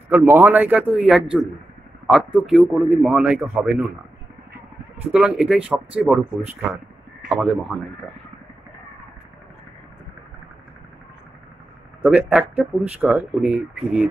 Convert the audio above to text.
কারণ মহানায়িকা তো এই একজনই, আর তো কেউ কোনোদিন মহানায়িকা হবেনও না। সুতরাং এটাই সবচেয়ে বড় পুরস্কার আমাদের মহানায়িকা। তবে একটা পুরস্কার উনি ফিরিয়ে